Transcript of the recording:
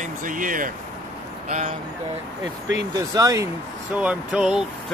A year. And it's been designed, so I'm told,